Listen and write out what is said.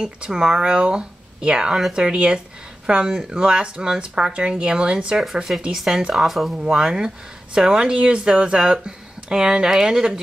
Tomorrow, yeah, on the 30th, from last month's Procter & Gamble insert for 50 cents off of one. So I wanted to use those up, and I ended up